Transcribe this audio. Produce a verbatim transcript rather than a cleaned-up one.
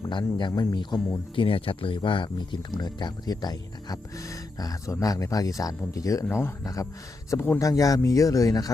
นั้นยังไม่มีข้อมูลที่แน่ชัดเลยว่ามีถิ่นกำเนิดจากประเทศใดนะครับ ส่วนมากในภาคอีสานผมจะเยอะเนาะนะครับสรรพคุณทางยามีเยอะเลยนะครับ